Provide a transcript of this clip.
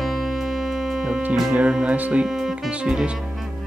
Everything here nicely, you can see this.